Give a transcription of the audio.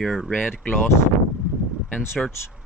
Your red gloss inserts.